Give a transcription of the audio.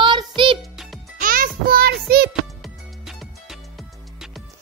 Sheep. S for sheep.